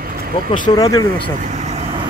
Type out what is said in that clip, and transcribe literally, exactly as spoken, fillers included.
Koliko ste uradili do sad?